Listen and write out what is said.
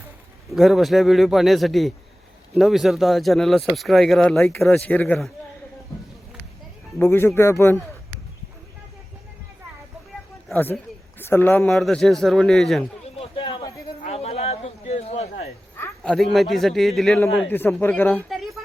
घर बसल्या व्हिडिओ पाहण्यासाठी न विसरता चॅनलला सबस्क्राईब करा, लाईक करा, शेअर करा. बघू शकतो आपण असं सल्ला, मार्गदर्शन, सर्व नियोजन. अधिक माहितीसाठी दिलेल्या नंबरवरती संपर्क करा.